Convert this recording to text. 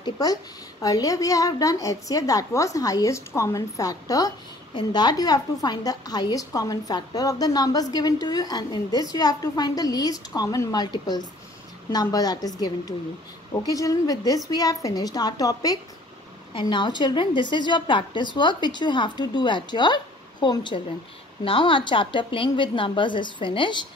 Multiple. Earlier we have done HCF, that was highest common factor. In that you have to find the highest common factor of the numbers given to you, and in this you have to find the least common multiples number that is given to you. Okay children, with this we have finished our topic. And now children, this is your practice work which you have to do at your home children. Now our chapter playing with numbers is finished.